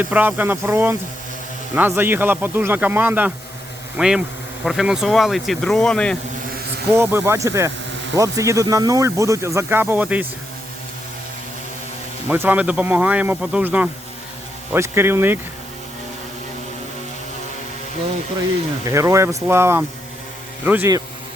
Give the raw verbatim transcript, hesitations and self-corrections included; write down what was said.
Відправка на фронт. У нас заїхала потужна команда. Ми їм профінансували ці дрони, скоби, бачите? Хлопці їдуть на нуль, будуть закапуватись. Ми з вами допомагаємо потужно. Ось керівник. Слава Україні! Героям слава. Друзі,